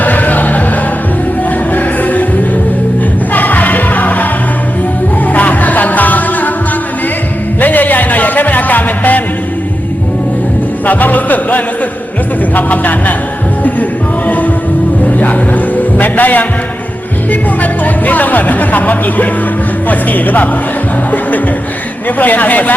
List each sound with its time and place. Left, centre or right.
0.0 s music: left
1.7 s music: left
3.3 s music: left
5.3 s music: left
7.6 s music: left
10.8 s music: left
12.5 s a sound: left
14.3 s music: left
17.6 s music: left
22.2 s speech: left